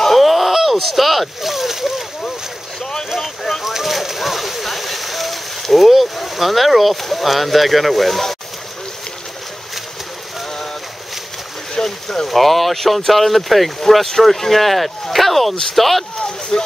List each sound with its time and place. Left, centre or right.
0.0 s a sound: centre
2.8 s boat: centre
3.2 s boat: centre
3.6 s a sound: centre
11.7 s speech: centre
16.5 s speech: left